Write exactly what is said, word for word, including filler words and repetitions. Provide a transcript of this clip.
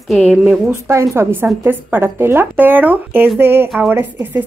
Que me gusta en suavizantes para tela, pero es de ahora es, es